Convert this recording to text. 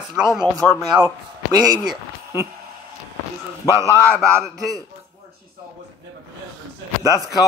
Normal for male behavior. But lie about it too. That's called.